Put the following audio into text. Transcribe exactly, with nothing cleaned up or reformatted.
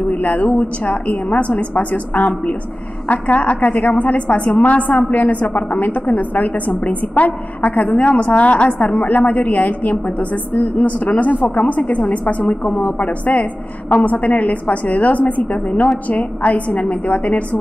La ducha y demás, son espacios amplios. Acá, acá llegamos al espacio más amplio de nuestro apartamento, que es nuestra habitación principal. Acá es donde vamos a, a estar la mayoría del tiempo, entonces nosotros nos enfocamos en que sea un espacio muy cómodo para ustedes. Vamos a tener el espacio de dos mesitas de noche, adicionalmente va a tener su